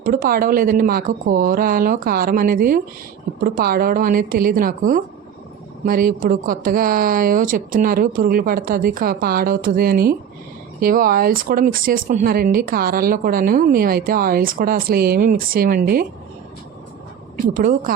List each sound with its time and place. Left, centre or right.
0.0 s speech: right
17.5 s speech: right